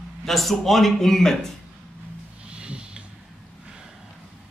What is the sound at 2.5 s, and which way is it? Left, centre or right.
Snort, centre.